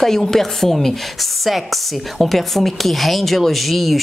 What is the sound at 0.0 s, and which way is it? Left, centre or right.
Speech, centre.